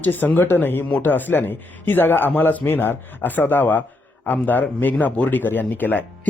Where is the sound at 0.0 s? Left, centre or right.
Left.